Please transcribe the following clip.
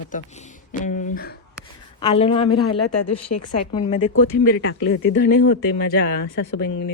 होतं. आलो ना आम्ही राहायला, त्या दिवशी एक्साइटमेंटमध्ये कोथिंबीर टाकली होती, धणे होते माझ्या सासूबाईंनी.